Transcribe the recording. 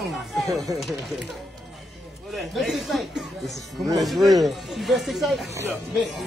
Best 6-8. This is real. It's real. You best 6-8? Yeah. Bet.